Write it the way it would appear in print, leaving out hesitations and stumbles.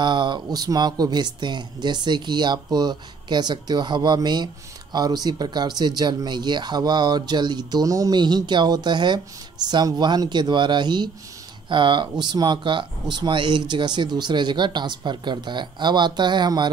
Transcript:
ऊष्मा को भेजते हैं। जैसे कि आप कह सकते हो हवा में और उसी प्रकार से जल में। ये हवा और जल दोनों में ही क्या होता है, संवहन के द्वारा ही ऊष्मा एक जगह से दूसरे जगह ट्रांसफ़र करता है। अब आता है हमारा।